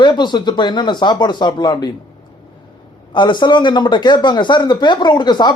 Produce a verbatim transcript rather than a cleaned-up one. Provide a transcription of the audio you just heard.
Papers வச்சிருப்போம், என்னென்ன சாப்பாடு சாப்பிடலாம் அப்படின்னு. அதில் சிலவங்க நம்மகிட்ட கேட்பாங்க, சார் இந்த பேப்பரை கொடுக்க சாப்பாடு.